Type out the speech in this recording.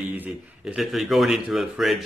Easy. It's literally going into the fridge.